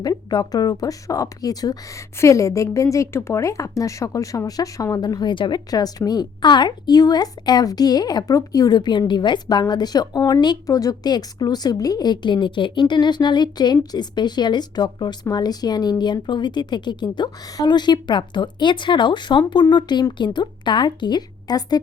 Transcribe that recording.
ডক্টরের উপর সব কিছু ফেলে দেখবেন যে একটু পরে আপনার সকল সমস্যার সমাধান হয়ে যাবে, trust me. R US FDA approve European device, বাংলাদেশে অনেক প্রযুক্তি এক্সক্লুসিভলি এই ক্লিনিকে। Internationally trained specialist doctors, Malaysian, Indian প্রভৃতি থেকে কিন্তু ফেলোশিপ প্রাপ্ত। এছাড়াও সম্পূর্ণ টিম কিন্তু টার্কির।